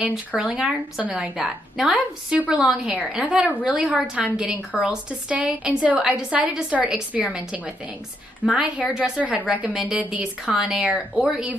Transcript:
Inch curling iron, something like that. Now I have super long hair and I've had a really hard time getting curls to stay, and so I decided to start experimenting with things. My hairdresser had recommended these Conair or